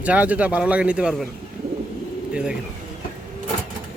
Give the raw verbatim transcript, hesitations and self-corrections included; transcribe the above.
যার যেটা ভালো লাগে নিতে পারবেন। এই দেখেন।